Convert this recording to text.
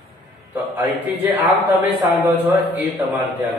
તો અહીંથી જે આમ તમે સાંધો છો એ તમારે ધ્યાન.